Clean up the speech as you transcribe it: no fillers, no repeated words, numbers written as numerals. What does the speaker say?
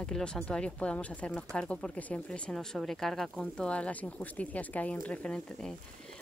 Que los santuarios podamos hacernos cargo, porque siempre se nos sobrecarga con todas las injusticias que hay en referente.